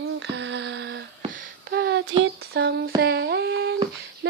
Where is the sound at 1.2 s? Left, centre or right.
Right.